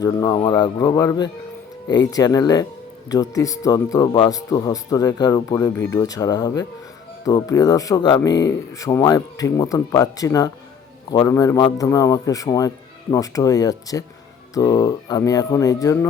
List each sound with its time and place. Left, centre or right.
0.0 s speech: centre